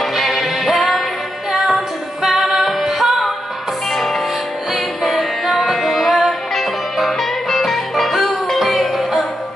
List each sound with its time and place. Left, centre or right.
0.0 s music: centre